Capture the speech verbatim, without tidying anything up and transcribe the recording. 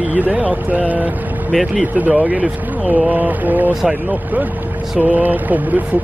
I det at med et lite drag i luften og, og seilene oppe, så kommer du fort.